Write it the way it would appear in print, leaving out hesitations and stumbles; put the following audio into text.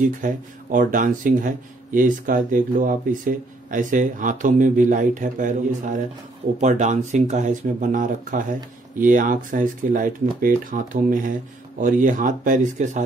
है और डांसिंग है। ये इसका देख लो आप, इसे ऐसे हाथों में भी लाइट है, पैरों में सारा ऊपर डांसिंग का है इसमें बना रखा है। ये आंख है इसके लाइट में, पेट हाथों में है और ये हाथ पैर इसके साथ।